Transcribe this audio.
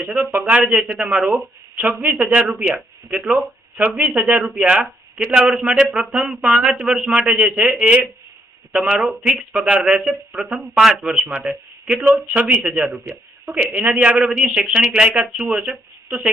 છે તો પગાર જે છે તમારો 26,000 રૂપિયા. કેટલો? 26,000 રૂપિયા. કેટલા વર્ષ માટે? પ્રથમ 5 વર્ષ માટે જે છે એ તમારો ફિક્સ પગાર રહેશે પ્રથમ 5 વર્ષ માટે. કેટલો? 26,000 રૂપિયા. ઓકે, એનાથી આગળ વધીએ, શૈક્ષણિક લાયકાત શું હશે? તો